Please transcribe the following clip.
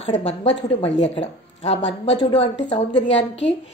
అక్కడ మన్మథుడు మళ్ళీ అక్కడ ఆ మన్మథుడు అంటే సౌందర్యానికి